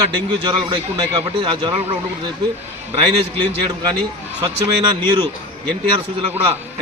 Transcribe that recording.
Dengue జ్వరాలు కూడా ఎక్కువ ఉన్నాయి కాబట్టి ఆ జ్వరాలు కూడా ఉండకూడదు చెప్పి డ్రైనేజ్ క్లీన్ చేయడం కానీ, స్వచ్ఛమైన నీరు ఎన్టీఆర్ సూచనలు కూడా.